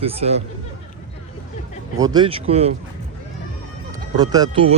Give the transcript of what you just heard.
Водичкою. Проте ту